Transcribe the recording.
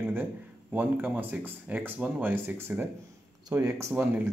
ಏನಿದೆ? 1, 6, x1 y6 ಇದೆ. So X one ಇಲ್ಲಿ.